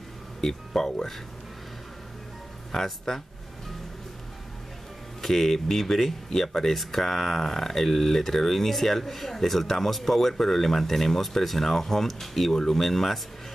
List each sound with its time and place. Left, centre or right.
0.4 s speech: centre
2.7 s speech: centre
5.2 s speech: centre